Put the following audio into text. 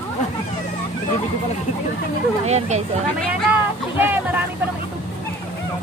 Ayan guys. Oh. Mamaya na. Sige, marami pa naman ito.